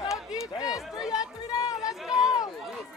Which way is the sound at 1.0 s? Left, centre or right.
Centre.